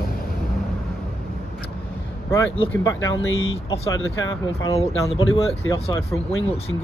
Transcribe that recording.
Right, looking back down the offside of the car, one final look down the bodywork. The offside front wing looks in